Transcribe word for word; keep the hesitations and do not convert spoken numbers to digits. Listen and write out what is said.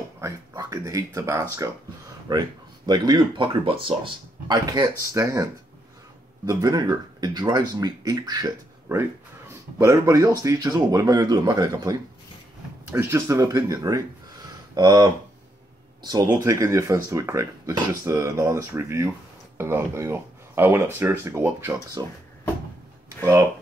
I fucking hate Tabasco, right? Like, leave pucker butt sauce. I can't stand the vinegar. It drives me ape shit, right? But everybody else, to each his own. What am I gonna do? I'm not gonna complain. It's just an opinion, right? Um, so don't take any offense to it, Craig. It's just a, an honest review. And, uh, you know, I went upstairs to go up, Chuck, so. Uh,